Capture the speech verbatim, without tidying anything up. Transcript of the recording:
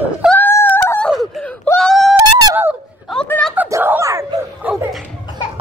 Oh! Oh! Open up the door! Open.